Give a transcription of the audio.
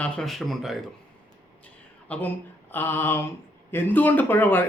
നാശനഷ്ടമുണ്ടായതും. അപ്പം എന്തുകൊണ്ട് പുഴ